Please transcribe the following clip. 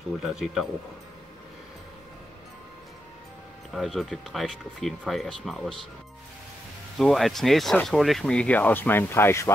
So, da seht ihr auch. Also das reicht auf jeden Fall erstmal aus. So, als nächstes hole ich mir hier aus meinem Teich